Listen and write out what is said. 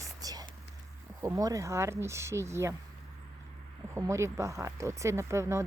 Мухомори гарні ще є. Мухоморів багато. Оце, напевно,